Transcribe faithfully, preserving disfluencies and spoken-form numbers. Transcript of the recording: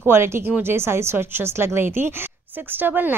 Quality की मुझे सारी स्वेटशर्ट्स लग रही थी। Six double.